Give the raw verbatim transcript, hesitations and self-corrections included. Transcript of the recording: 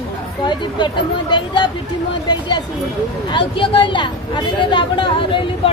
କହିଛି ପେଟ ମୁହଁ ଦେଇକି ଯା, ପିଠି ମୁହଁ ଦେଇକି ଆସିବୁ। ଆଉ କିଏ କହିଲା? ଆରେ ରାବଣ ହରେଇଲି।